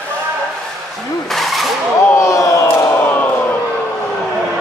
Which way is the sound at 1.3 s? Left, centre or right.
Centre.